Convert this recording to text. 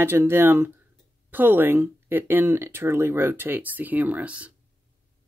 Imagine them pulling, it internally rotates the humerus.